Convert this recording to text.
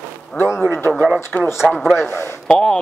どんぐりとガラスクロスサンプライザー。ああ。